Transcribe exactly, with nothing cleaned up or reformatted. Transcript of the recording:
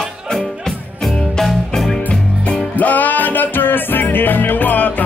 Lord, I thirsty, give me water.